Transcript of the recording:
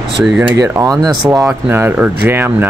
So you're going to get on this lock nut or jam nut.